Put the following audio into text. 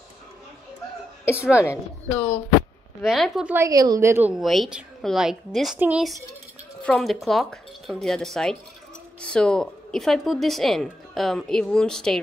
It's running. So when I put like a little weight, like this thing is from the clock from the other side, so if I put this in, it won't stay.